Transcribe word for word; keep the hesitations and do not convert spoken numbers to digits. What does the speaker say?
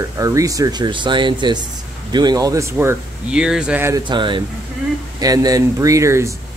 Our researchers, scientists doing all this work years ahead of time, Mm-hmm. and then breeders.